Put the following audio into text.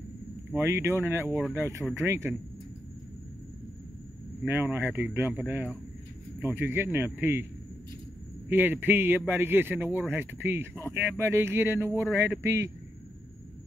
What are you doing in that water? That's for drinking. Now I have to dump it out. Don't you get in there and pee. He had to pee. Everybody gets in the water has to pee. Everybody get in the water had to pee.